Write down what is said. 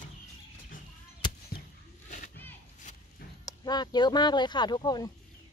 รากเยอะมากเลยค่ะทุกคน